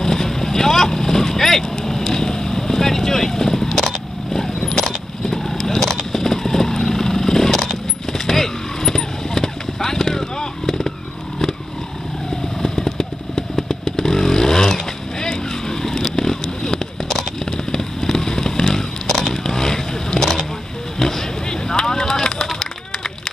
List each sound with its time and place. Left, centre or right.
0.0 s vehicle: centre
4.6 s keys jangling: centre
5.7 s vehicle: centre
12.6 s vehicle: centre
19.0 s vehicle: centre
19.3 s vehicle: centre
21.8 s a sound: centre